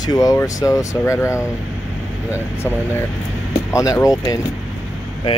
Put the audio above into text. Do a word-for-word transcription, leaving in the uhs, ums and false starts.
two oh or so, so right around uh, somewhere in there on that roll pin.